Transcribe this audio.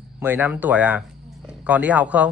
15 tuổi à? Còn đi học không?